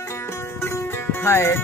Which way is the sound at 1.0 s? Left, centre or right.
Left.